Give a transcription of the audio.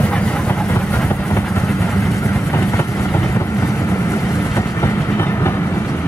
(no speech)